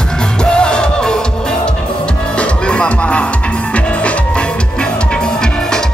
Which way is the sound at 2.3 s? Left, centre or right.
Centre.